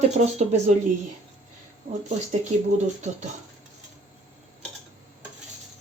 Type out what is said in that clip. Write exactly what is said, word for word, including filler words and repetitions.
Просто без олії. От ось такі будуть то-то.